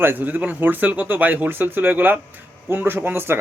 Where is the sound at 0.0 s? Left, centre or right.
Right.